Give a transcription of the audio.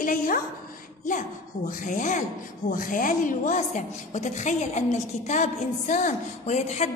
إليها؟ لا، هو خيال، هو خيال الواسع. وتتخيل أن الكتاب إنسان ويتحدث.